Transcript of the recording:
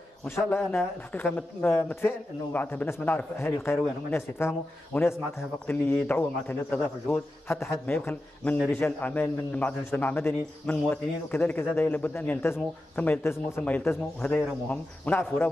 وان شاء الله أنا الحقيقة متفائل انه معناتها بالنسبة نعرف أهالي القيروان هم ناس يتفاهموا وناس معناتها وقت اللي يدعوه معناتها لتضافر الجهود حتى حد ما يبخل من رجال أعمال، من معناتها مجتمع مدني، من مواطنين، وكذلك زاد لابد ان يلتزموا ثم يلتزموا ثم يلتزموا، وهذا مهم. ونعرفوا.